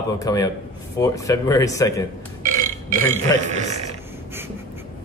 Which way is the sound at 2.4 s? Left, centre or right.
Right.